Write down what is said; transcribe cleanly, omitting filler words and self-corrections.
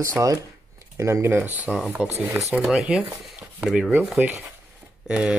Side, and I'm gonna start unboxing this one right here. I'm gonna be real quick.